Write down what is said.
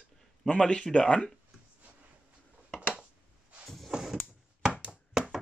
Mach mal Licht wieder an.